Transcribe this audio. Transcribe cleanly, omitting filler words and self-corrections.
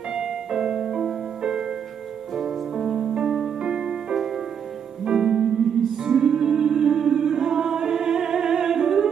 イスラエル。